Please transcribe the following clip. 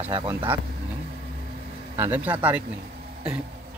Saya kontak ini. Nanti bisa tarik nih.